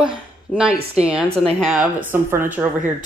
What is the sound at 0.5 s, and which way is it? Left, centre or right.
A woman's voice, centre.